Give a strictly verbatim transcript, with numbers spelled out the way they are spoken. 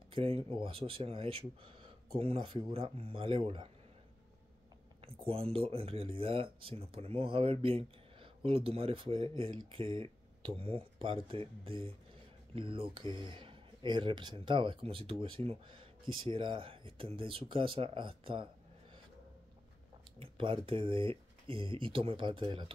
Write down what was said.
Creen o asocian a Eshu con una figura malévola, cuando en realidad, si nos ponemos a ver bien, Olodumare fue el que tomó parte de lo que él representaba. Es como si tu vecino quisiera extender su casa hasta parte de eh, y tome parte de la tuya.